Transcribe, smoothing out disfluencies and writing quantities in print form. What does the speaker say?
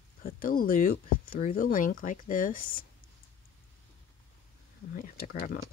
Put the loop through the link like this. I might have to grab my